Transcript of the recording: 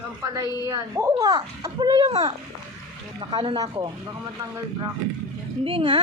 Ampalaya yan. Oo nga, ampalaya nga. Nakano na ako. Baka matanggal bracket ko dyan. Hindi nga.